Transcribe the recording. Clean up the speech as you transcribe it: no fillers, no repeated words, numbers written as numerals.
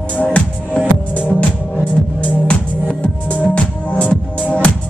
(no speech)